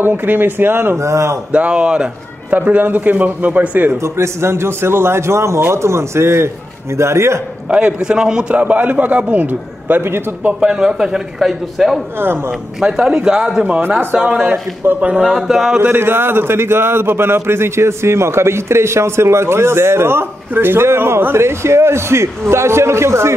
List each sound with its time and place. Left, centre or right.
0.0 s speech: right
0.9 s a man's voice: right
1.5 s speech: right
2.5 s a man's voice: right
4.0 s a man's voice: right
7.7 s a man's voice: right
8.5 s a man's voice: right
10.6 s a man's voice: centre
12.2 s speech: right
12.8 s a man's voice: centre
13.7 s a man's voice: right
14.1 s a man's voice: centre
15.3 s a man's voice: centre
15.8 s a man's voice: right